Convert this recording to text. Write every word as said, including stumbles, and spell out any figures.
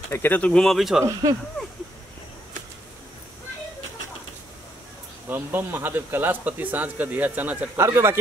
केते तू घुमाबै छौ? बम बम महादेव कैलाशपति साँझ के दिया चना चटपटी। और कोई बाकी?